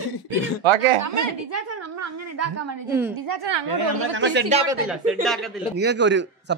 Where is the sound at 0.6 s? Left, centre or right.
Right.